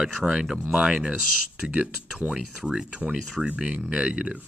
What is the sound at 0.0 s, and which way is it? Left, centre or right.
Speech, centre.